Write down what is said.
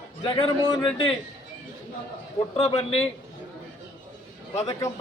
జగన్మోహన్ రెడ్డి కుట్ర పన్ని పథకం.